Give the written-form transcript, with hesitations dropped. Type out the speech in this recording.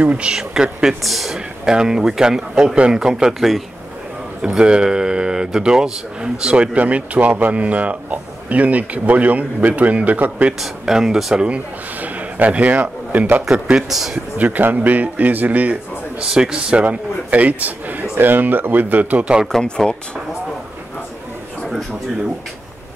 Huge cockpit, and we can open completely the doors, so it permits to have an unique volume between the cockpit and the saloon. And here in that cockpit you can be easily 6, 7, 8, and with the total comfort. Le chantier, il est où?